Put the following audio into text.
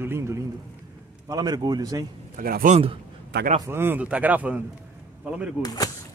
Lindo, lindo. Vala Mergulhos, hein? Tá gravando? Tá gravando, tá gravando. Vala Mergulhos.